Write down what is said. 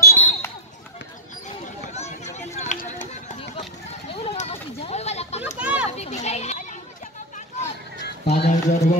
Panel.